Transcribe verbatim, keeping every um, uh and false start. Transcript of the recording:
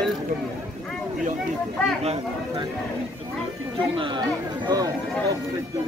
Il tourne à hors, hors fête de.